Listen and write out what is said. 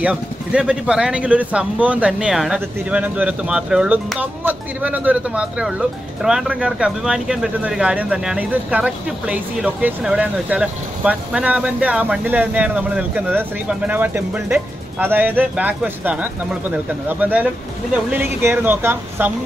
ഇതിനെപ്പറ്റി പറയുകയാണെങ്കിൽ ഒരു സംഭവം തന്നെയാണ്. അത് തിരുവനന്തപുരത്ത് മാത്രമേ ഉള്ളൂ, നമ്മ തിരുവനന്തപുരത്ത് മാത്രമേ ഉള്ളൂ. ട്രിവാൻഡ്രംകാർക്ക് അഭിമാനിക്കാൻ പറ്റുന്ന ഒരു കാര്യം തന്നെയാണ്. ഇത് കറക്റ്റ് പ്ലേസ്, ഈ ലൊക്കേഷൻ എവിടെയാണെന്ന് വെച്ചാൽ പത്മനാഭന്റെ ആ മണ്ണിൽ തന്നെയാണ് നമ്മൾ നിൽക്കുന്നത്. ശ്രീ പത്മനാഭ ടെമ്പിളിന്റെ അതായത് ബാക്ക് വശത്താണ് നമ്മളിപ്പോൾ നിൽക്കുന്നത്. അപ്പോൾ എന്തായാലും ഇതിന്റെ ഉള്ളിലേക്ക് കയറി നോക്കാം.